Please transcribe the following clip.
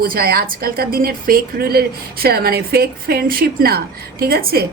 বোঝায়। আজকালকার দিনের ফেক রিলের মানে ফেক ফ্রেন্ডশিপ না, ঠিক আছে?